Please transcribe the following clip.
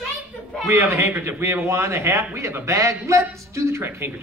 We have a handkerchief, we have a wand, a hat, we have a bag. Let's do the trick. Handkerchief.